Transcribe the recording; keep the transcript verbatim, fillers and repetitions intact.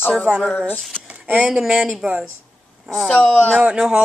Servine reverse. And a Mandibuzz. Um, So, uh, no, no.